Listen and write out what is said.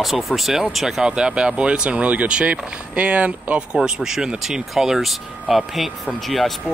Also for sale, check out that bad boy. It's in really good shape. And of course, we're shooting the team colors paint from GI Sportz.